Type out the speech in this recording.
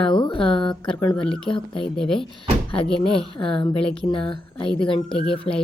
ನಾವು ಕರ್ಕೊಂಡು ಬರಲಿಕ್ಕೆ ಹೋಗ್ತಾ ಇದ್ದೇವೆ. ಹಾಗೆಯೇ ಬೆಳಗಿನ 5 ಗಂಟೆಗೆ ಫ್ಲೈಟ್.